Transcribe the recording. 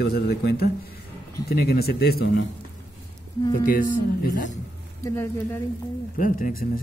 Vas a dar de cuenta, tiene que nacer de esto o no, porque es Del alveolar inferior. Claro, tiene que ser nacer.